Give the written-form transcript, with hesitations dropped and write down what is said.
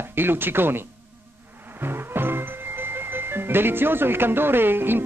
i lucciconi. Delizioso il candore in